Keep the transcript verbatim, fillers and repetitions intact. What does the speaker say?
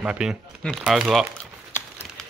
My opinion. Mm, I like it a lot.